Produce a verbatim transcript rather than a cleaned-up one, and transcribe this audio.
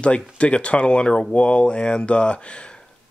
Like dig a tunnel under a wall and uh,